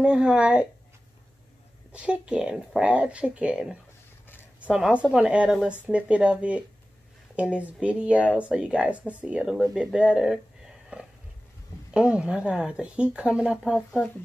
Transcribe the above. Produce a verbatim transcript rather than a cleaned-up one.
Hot chicken, fried chicken. So I'm also gonna add a little snippet of it in this video so you guys can see it a little bit better. Oh my God, the heat coming up off of